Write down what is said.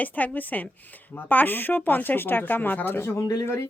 থাকবে সেম 550 টাকা মাত্র। সারা দেশে হোম ডেলিভারি।